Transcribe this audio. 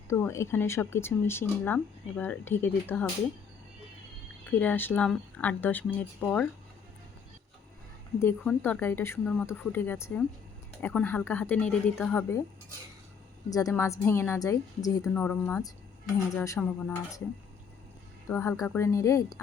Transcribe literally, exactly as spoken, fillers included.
তো এখানে সব কিছু মিশিয়ে নিলাম, এবার ঢেকে দিতে হবে। ফিরে আসলাম আট দশ মিনিট পর। দেখুন তরকারিটা সুন্দর মতো ফুটে গেছে। এখন হালকা হাতে নেড়ে দিতে হবে যাতে মাছ ভেঙে না যায়, যেহেতু নরম মাছ ভেঙে যাওয়ার সম্ভাবনা আছে। তো হালকা করে নেড়ে।